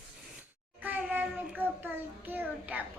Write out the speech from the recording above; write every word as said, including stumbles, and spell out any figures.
এখন আমি গোপালকে উঠাবো।